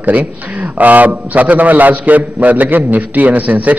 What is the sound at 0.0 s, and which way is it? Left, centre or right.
A man's voice, right.